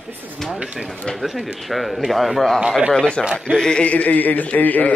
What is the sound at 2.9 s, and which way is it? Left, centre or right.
Speech, left.